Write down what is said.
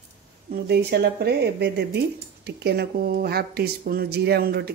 ମୁଁ ଦେଇ ସାରିଲା ପରେ ଏବେ ଦେବି ଟିକେ ନାକୁ ହାଫ୍ ଟି ସ୍ପୁନ୍ ଜିରା ଗୁଣ୍ଡ।